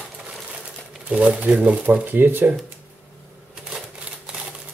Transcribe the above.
В отдельном пакете.